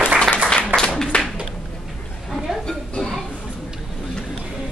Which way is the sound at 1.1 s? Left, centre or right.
Left.